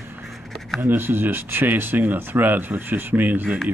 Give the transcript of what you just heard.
And this is just chasing the threads, which just means that you